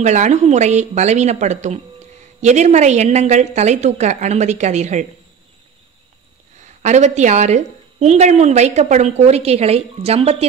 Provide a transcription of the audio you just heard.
உங்கள் அணுகுமுறையை பலவீனப்படுத்தும். எதிர்மறை எண்ணங்கள் தலை தூக்க அனுமதிக்காதீர்கள். 66. உங்கள் முன் வைக்கப்படும் கோரிக்கைகளை ஜம்பத்தில்.